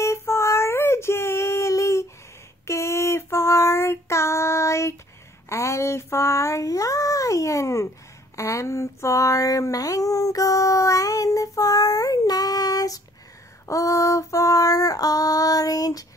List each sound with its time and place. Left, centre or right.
0.0 s child singing: left
2.6 s a sound: left
13.7 s female singing: left